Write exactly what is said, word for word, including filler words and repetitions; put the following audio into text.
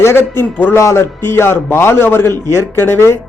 கழகத்தின் பொருளாளர் D R Balu அவர்கள் ஏற்கனவே.